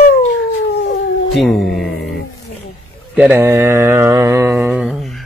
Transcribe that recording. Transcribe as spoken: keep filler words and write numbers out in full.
Tin. Tadam.